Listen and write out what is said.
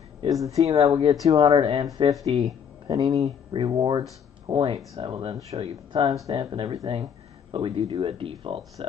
Is the team that will get 250 Panini Rewards points. I will then show you the timestamp and everything, but we do a default setup.